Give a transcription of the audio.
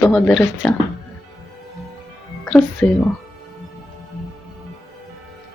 Того деревця. Красиво.